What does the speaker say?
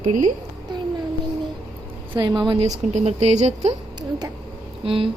పెళ్ళి? సాయి మామని చేసుకుంటే మరి తేజత్త?